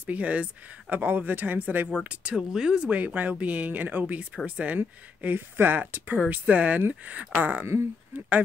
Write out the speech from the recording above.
Because of all of the times that I've worked to lose weight while being an obese person, a fat person, I've